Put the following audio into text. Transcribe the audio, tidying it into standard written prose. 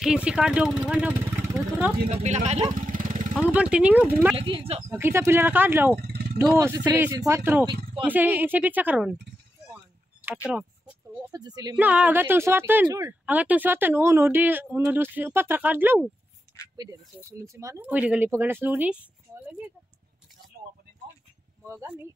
15 ka adlaw ano ito. Pila ka adlaw? Ang uban tiningob. Lagi so. Kita pila ra ka adlaw? 2, 3, 4. Insa petsa karon? 4. Wa pa jud sila. Na, agatong suwatan. Ang atong suwatan 1 di 1 2 3 4 ra ka adlaw. Pwede na susunod semana. Pwede gali pag alas Lunes. Wala lagi. Mga gani.